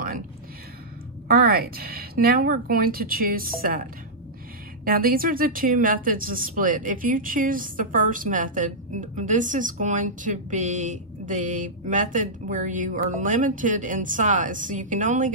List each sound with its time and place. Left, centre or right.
1.3 s speech: right
4.8 s a woman's voice: right